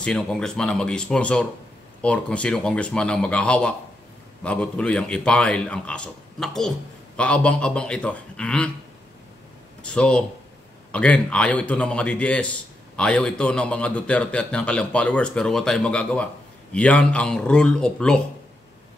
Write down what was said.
Sinong congressman ang mag-sponsor or kung sinong congressman ang maghahawak bago tuloy ang i-file ang kaso. Naku, kaabang-abang ito. So, again, ayaw ito ng mga DDS. Ayaw ito ng mga Duterte at ng kanilang followers, pero wala tayong magagawa. Yan ang rule of law.